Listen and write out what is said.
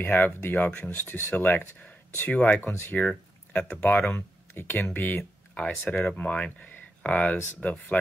We have the options to select two icons here at the bottom. It can be, I set it up mine as the